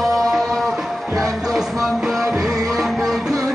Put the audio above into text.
Kendi Osman dediğim bir.